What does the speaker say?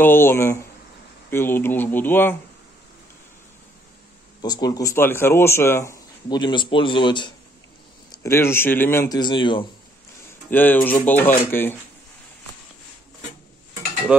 Металлоломе пилу Дружбу 2. Поскольку сталь хорошая, будем использовать режущий элемент из нее. Я ее уже болгаркой.